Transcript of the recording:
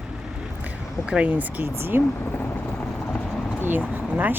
Український дім і наші.